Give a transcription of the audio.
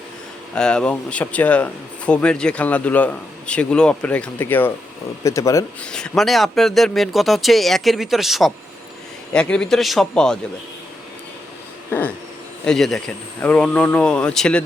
এবং সবচেয়ে ফোমের যে খেলনাগুলো সেগুলো আপনারা এখান থেকে পেতে পারেন। মানে আপনাদের মেন কথা হচ্ছে একের ভিতরে সব, একের ভিতরে সব পাওয়া যাবে। হ্যাঁ, এই যে দেখেন, এবার অন্য অন্য ছেলে।